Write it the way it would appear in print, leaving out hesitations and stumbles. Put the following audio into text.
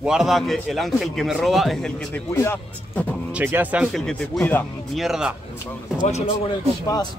Guarda que el ángel que me roba es el que te cuida. Chequea ese ángel que te cuida, mierda. Guáchalo con el compás.